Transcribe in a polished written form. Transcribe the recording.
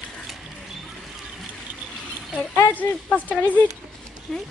5 টাকা দিছি।